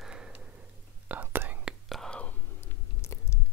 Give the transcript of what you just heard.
I think.